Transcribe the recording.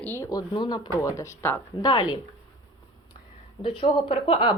І одну на продаж. Так, далі. До чого переходимо? А,